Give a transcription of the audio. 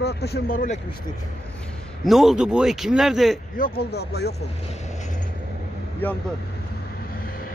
Kışın marul ekmiştik. Ne oldu bu ekimler de? Yok oldu abla, yok oldu. Yandı.